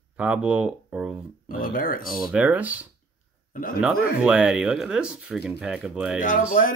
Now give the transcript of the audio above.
Pablo Olivares. Another Vladdy. Look at this freaking pack of Vladdies. Got a Vladdy.